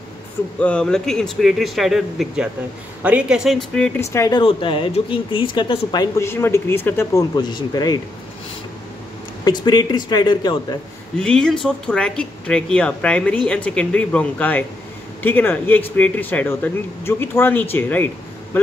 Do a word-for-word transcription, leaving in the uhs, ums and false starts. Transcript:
मतलब कि inspiratory strider दिख जाता है। और ये कैसा इंस्पिरेटरी स्ट्राइडर होता है जो कि इंक्रीज करता है सुपाइन पोजीशन में, डिक्रीज करता है प्रोन पोजीशन पे, right. Expiratory strider क्या होता है? Lesions of thoracic trachea, primary and secondary bronchi, ठीक है ना, ये एक्सपिरेटरी स्ट्राइडर होता है जो कि थोड़ा नीचे, राइट।